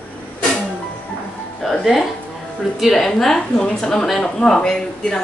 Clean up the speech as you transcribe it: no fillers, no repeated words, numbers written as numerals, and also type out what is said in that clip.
Da·ode, ruti ra·emna, nonge cha·na man·ai nokmo? Oe, rutirang.